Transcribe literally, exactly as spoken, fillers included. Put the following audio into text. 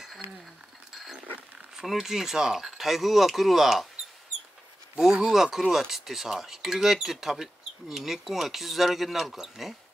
うん。そのうちにさ、台風は来るわ、暴風は来るわっつってさ、ひっくり返って食べに根っこが傷だらけになるからね。